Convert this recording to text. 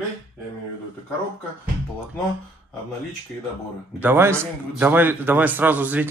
Я имею в виду, это коробка, полотно, обналичка и доборы. Давай сразу зрителям.